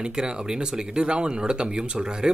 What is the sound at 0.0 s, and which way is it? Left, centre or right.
Speech, right.